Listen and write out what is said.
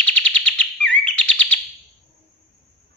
(no speech)